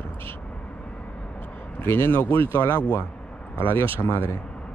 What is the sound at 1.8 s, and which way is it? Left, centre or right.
Speech, left.